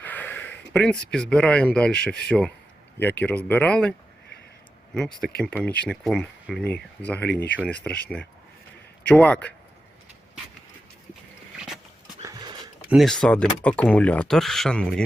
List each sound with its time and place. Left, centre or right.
0.0 s speech: centre
4.9 s speech: centre
11.5 s vehicle: centre
12.2 s a sound: centre
12.9 s speech: centre